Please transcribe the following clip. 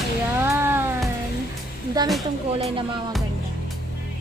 Ayan. Ang dami itong kulay na mga maganda.